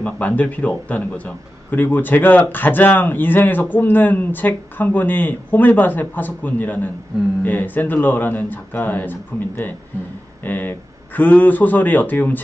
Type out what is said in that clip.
막 만들 필요 없다는 거죠. 그리고 제가 가장 인생에서 꼽는 책 한 권이 호밀밭의 파수꾼이라는 예, 샌들러라는 작가의 작품인데 예, 그 소설이 어떻게 보면.